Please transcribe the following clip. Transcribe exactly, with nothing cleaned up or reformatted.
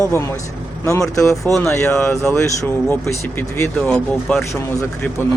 Номер телефона я залишу в описі під відео або в першому закріпленому.